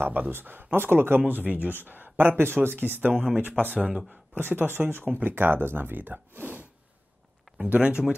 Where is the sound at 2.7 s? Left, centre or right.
Right.